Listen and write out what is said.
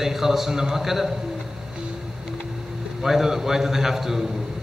خلاص سنة مؤكدة؟ Why do they have to?